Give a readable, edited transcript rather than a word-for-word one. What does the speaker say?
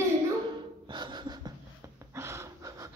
ነው።